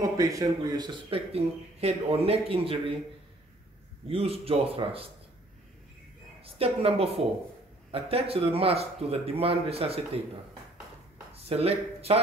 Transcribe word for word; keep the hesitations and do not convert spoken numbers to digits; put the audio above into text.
Patient where you're suspecting head or neck injury, use jaw thrust. Step number four, attach the mask to the demand resuscitator. Select child.